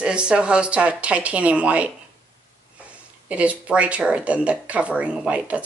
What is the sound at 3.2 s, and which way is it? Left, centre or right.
Speech, centre.